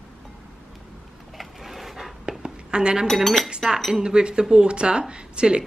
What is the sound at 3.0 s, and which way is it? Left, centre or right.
Speech, centre.